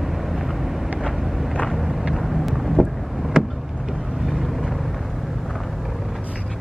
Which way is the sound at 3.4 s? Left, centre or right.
Centre.